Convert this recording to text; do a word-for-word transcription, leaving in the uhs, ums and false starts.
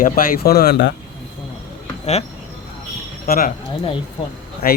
അപ്പൊ ഐഫോൺ വേണ്ട? ഏ, പറ. അതിന് ഐഫോൺ.